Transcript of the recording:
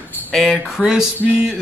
And crispy